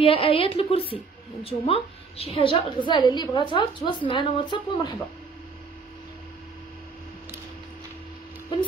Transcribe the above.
فيها آيات الكرسي. هانتوما شي حاجة غزاله، اللي بغاتها تواصل معنا واتساب ومرحبا.